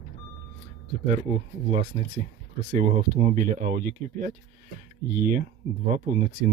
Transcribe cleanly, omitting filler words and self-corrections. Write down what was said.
Тепер у власниці красивого автомобіля Audi Q5 є два повноцінних.